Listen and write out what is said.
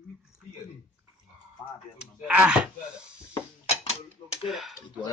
Ah.